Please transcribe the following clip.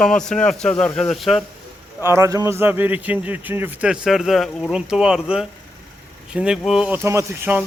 Açıklamasını yapacağız arkadaşlar. Aracımızda bir, ikinci, üçüncü viteslerde vuruntu vardı. Şimdi bu otomatik.